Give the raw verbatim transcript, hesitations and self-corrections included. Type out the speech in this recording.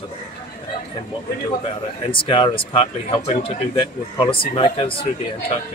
To that and what we do about it. And SCAR is partly helping to do that with policymakers through the Antarctic.